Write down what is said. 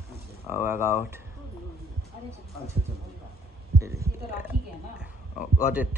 Oh my God. अच्छा चलो। ये तो राखी के है ना। Got it.